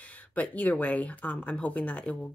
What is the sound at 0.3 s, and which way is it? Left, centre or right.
Speech, left.